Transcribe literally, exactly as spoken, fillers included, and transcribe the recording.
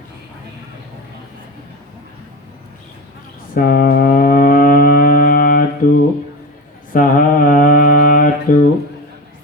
สาธุ สาธุ